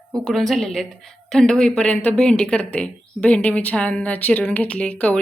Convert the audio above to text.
उकडून झालेले आहेत. थंड होईपर्यंत भेंडी करते. भेंडी मी छान चिरून घेतली, कवळी.